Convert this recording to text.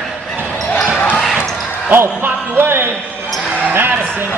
Oh, popped away. Madison.